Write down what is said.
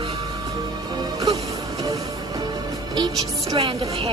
Poof. Each strand of hair.